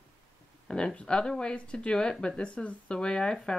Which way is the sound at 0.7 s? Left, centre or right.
Centre.